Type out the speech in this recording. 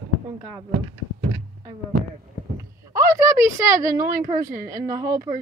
Oh God, bro. I will. Oh, it's gotta be said, the annoying person and the whole person.